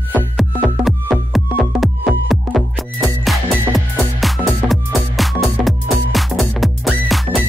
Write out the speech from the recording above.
(no speech)